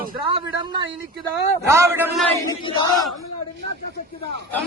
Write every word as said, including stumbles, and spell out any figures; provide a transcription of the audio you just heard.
திராவிடம்னா இனிக்குதா? திராவிடம்னா இனிக்குதா? தமிழ்நாடுன்னா கசக்குதா?